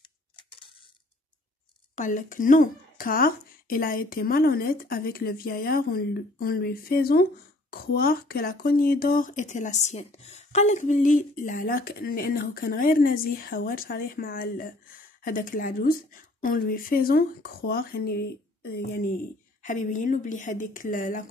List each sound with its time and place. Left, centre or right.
0.4 s a sound: left
2.0 s speech: left
19.6 s speech: left